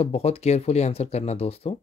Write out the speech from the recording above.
बहुत carefully answer करना दोस्तों।